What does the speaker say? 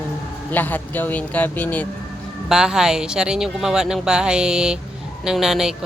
Lahat gawin, cabinet, bahay. Siya rin yung gumawa ng bahay ng nanay ko.